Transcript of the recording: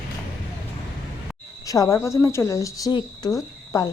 সবার প্রথমে চলে এসেছি একটু।